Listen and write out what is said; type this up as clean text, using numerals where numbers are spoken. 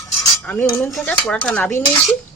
আমি উনুন থেকে কড়াটা নামিয়ে নিয়েছি।